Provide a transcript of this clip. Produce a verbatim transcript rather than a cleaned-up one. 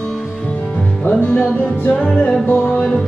Another Turner boy to